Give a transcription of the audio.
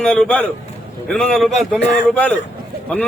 వందల రూపాయలు, 800 రూపాయలు, 900 రూపాయలు.